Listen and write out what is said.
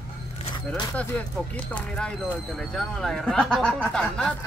Pero esta sí es poquito, mira, y lo que le echaron a la de Rambo es un tanato.